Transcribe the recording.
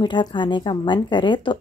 मीठा खाने का मन करे तो।